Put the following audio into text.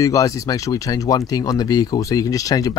Guys, is make sure we change one thing on the vehicle, so you can just change it back.